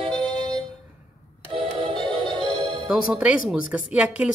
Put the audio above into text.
Então, são três músicas. E aqui ele